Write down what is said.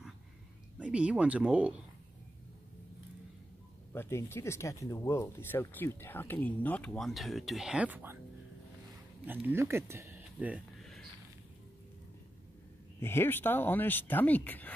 Maybe he wants them all. But the cutest cat in the world is so cute. How can you not want her to have one? And look at the hairstyle on her stomach.